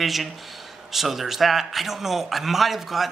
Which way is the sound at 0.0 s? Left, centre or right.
Centre.